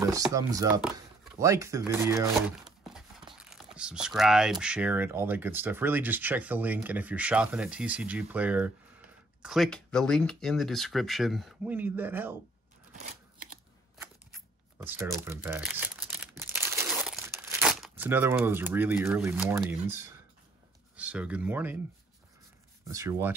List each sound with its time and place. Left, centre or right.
0.0 s speech: centre
12.9 s a sound: right
14.8 s crumpling: centre
20.9 s speech: centre
22.8 s speech: centre